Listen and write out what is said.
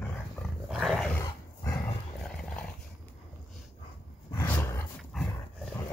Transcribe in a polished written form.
(no speech)